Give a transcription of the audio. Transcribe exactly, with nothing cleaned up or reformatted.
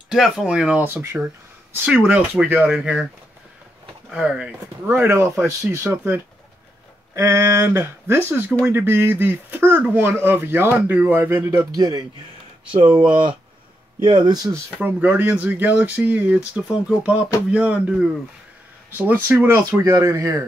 Definitely an awesome shirt. Let's see what else we got in here. All right, right off I see something. And this is going to be the third one of Yondu I've ended up getting. So, uh, yeah, this is from Guardians of the Galaxy. It's the Funko Pop of Yondu. So let's see what else we got in here.